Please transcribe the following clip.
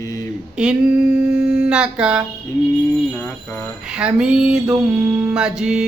ইন্নাকা ইন্নাকা হামিদুম।